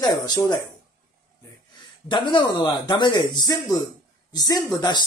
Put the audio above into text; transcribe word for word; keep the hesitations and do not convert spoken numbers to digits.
代はそうだよ。ね、ダメなものはダメで全部、全部出し